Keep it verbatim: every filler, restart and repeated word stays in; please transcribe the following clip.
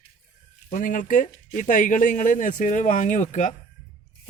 അപ്പോൾ നിങ്ങൾക്ക് ഈ തൈകൾ നിങ്ങൾ നഴ്സറിയിൽ വാങ്ങി വെക്കുക.